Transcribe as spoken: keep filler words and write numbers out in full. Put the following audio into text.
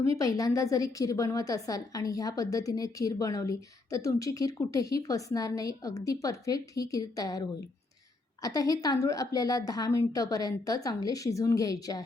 तुम्ही पहिल्यांदा जरी खीर बनवत असाल आणि ह्या पद्धतीने खीर बनवली तर तुमची खीर कुठेही फसणार नाही, अगदी परफेक्ट ही खीर तयार होईल. आता हे तांदूळ आपल्याला दहा मिनिटंपर्यंत चांगले शिजवून घ्यायचे आहे.